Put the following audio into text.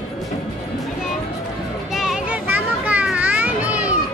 Estamos.